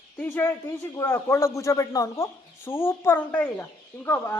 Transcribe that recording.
తీసి కోళ్ళకు కూర్చోబెట్టినావు అనుకో సూపర్ ఉంటాయి. ఇక ఇంకో.